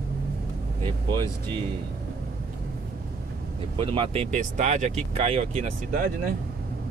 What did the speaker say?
Depois de uma tempestade aqui que caiu aqui na cidade, né?